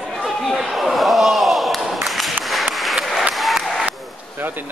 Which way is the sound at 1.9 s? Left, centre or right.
Centre.